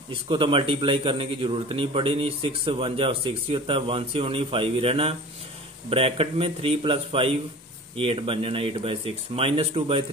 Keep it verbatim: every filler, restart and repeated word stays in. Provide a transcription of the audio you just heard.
इसको तो मल्टीप्लाई करने की जरूरत नहीं पड़ी नहीं, सिक्स वन जा सिक्स ही होता है, वन से होनी फाइव ही रहना, ब्रैकेट में three plus five eight बन जाना, eight by six minus two by three.